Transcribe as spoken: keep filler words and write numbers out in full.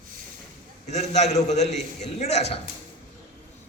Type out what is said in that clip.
ಇದರಿಂದಾಗಿ ಲೋಕದಲ್ಲಿ ಎಲ್ಲೆಡೆ ಅಶಾಂತಿ.